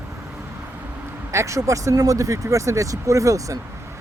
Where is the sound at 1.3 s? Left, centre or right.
Right.